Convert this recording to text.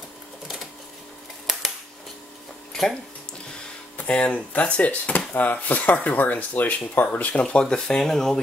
Okay, and that's it for the hardware installation part. We're just going to plug the fan in and we'll be